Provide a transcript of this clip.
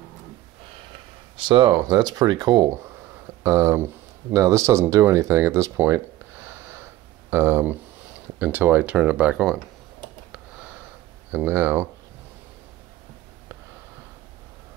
So that's pretty cool. Now this doesn't do anything at this point until I turn it back on. And now